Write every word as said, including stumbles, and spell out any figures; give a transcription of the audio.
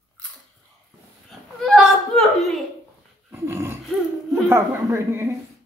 Baba me. The popcorn bringing.